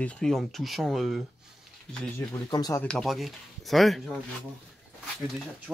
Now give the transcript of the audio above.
Détruit en me touchant, j'ai volé comme ça avec la baguette. C'est vrai? Déjà, je vois. Parce que déjà, tu vois.